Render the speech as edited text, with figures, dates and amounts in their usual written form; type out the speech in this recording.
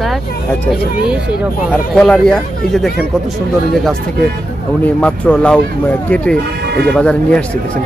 আচ্ছা আচ্ছা। আর কলারিয়া, এই যে দেখেন কত সুন্দর, এই যে গাছ থেকে উনি মাত্র লাউ কেটে এই যে বাজারে নিয়ে আসছে, দেখছেন।